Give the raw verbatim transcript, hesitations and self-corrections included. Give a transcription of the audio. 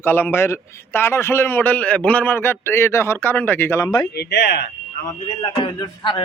কালাম ভাইয়ের তা আঠারো সালের মডেল বোনার মার্কেট, এটা হওয়ার কারণটা কি কালাম ভাই? এটা আমাদের এলাকায় হলো সাড়ে।